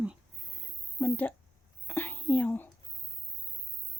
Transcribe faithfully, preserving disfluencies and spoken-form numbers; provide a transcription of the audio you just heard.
มันจะ เหี่ยว